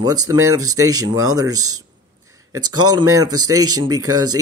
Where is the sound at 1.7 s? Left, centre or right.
Centre.